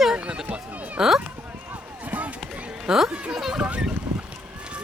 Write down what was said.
해야 될 것 같은데. 어? 어?